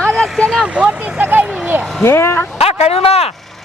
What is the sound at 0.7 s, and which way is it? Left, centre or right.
Vehicle, right.